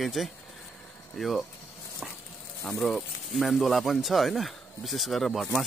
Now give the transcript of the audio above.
चाहिँ यो हाम्रो म्यान्दोला पनि छ हैन, विशेष गरेर भटमास।